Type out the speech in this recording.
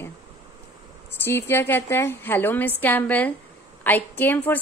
Steve क्या कहता है? Hello Miss Campbell, I came for